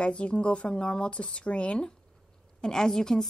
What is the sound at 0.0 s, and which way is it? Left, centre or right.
Speech, left.